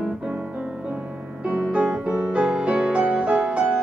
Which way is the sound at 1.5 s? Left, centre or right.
Centre.